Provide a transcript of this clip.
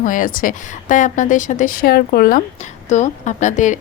হয়েছে, তাই আপনাদের সাথে শেয়ার করলাম। তো আপনাদের।